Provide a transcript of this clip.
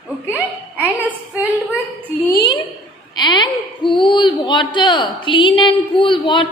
Okay, and is filled with clean and cool water. Clean and cool water.